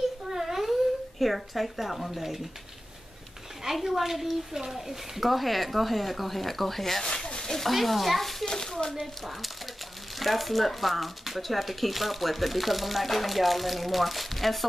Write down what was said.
Here, take that one, baby. I get one of these. Go ahead, go ahead, go ahead, go ahead. Is this chapstick or lip balm? That's lip balm, but you have to keep up with it because I'm not giving y'all any more. And so